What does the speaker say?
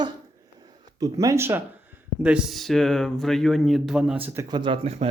Тут менша, десь в районі 12 квадратних метрів.